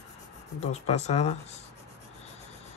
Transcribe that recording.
Dos pasadas.